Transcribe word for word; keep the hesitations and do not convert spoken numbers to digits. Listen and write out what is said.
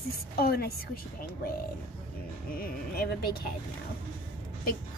This, oh, nice squishy penguin. Mm, I have a big head now. Big.